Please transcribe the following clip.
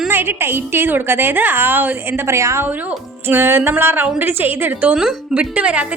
നന്നായിട്ട് ടൈറ്റ് ചെയ്ത് കൊടുക്കുക. അതായത് ആ എന്താ പറയുക, ആ ഒരു നമ്മൾ ആ റൗണ്ടിൽ ചെയ്തെടുത്തൊന്നും വിട്ട് വരാത്ത.